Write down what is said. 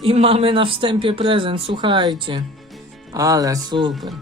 I mamy na wstępie prezent, słuchajcie. Ale super.